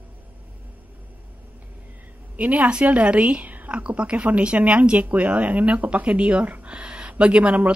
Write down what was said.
Ini hasil dari aku pakai foundation yang Jacquelle, yang ini aku pakai Dior. Bagaimana menurut